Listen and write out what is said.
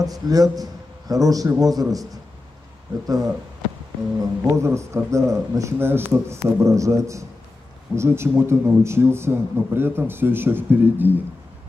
20 лет – хороший возраст. Это возраст, когда начинаешь что-то соображать, уже чему-то научился, но при этом все еще впереди.